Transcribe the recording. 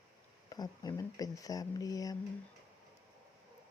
พับให้มันเป็นสามเหลี่ยม